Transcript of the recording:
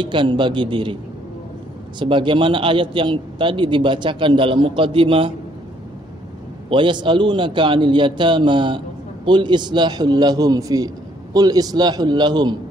Bagi diri. Sebagaimana ayat yang tadi dibacakan dalam muqaddimah, wa yas'alunaka 'anil yatama qul islahul lahum.